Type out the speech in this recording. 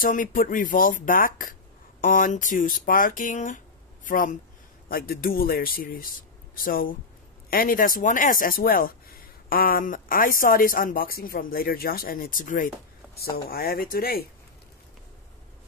Tomy put Revolve back onto Sparking from like the dual layer series. So, and it has 1S as well. I saw this unboxing from Blader Josh and it's great. So I have it today.